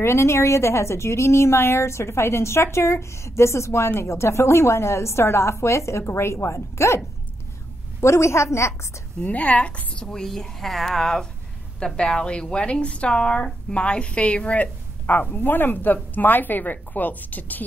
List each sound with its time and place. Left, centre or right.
0.0 s a woman's voice: left
8.0 s a woman's voice: left
9.2 s a woman's voice: left